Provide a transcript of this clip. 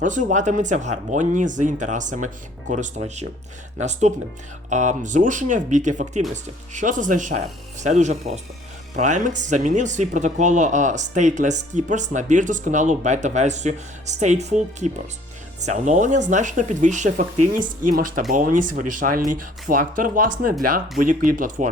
Розвиватиметься в гармонії з інтересами користувачів. Наступне зрушення в бік ефективності. Що це означає? Все дуже просто. Primex замінив свій протокол Stateless Keepers на більш досконалу бета-версію Stateful Keepers. Це оновлення значно підвищує ефективність і масштабованість, вирішальний фактор, власне, для будь-якої платформи.